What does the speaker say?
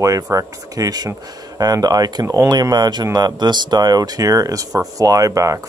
Wave rectification, and I can only imagine that this diode here is for flyback.